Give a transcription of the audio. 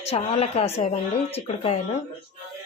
చాలా కాసేదండి చిక్కుడుకాయలు.